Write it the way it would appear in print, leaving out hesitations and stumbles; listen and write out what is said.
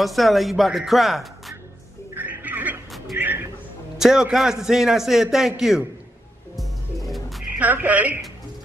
It sound like you about to cry. Tell Constantine I said thank you. Okay.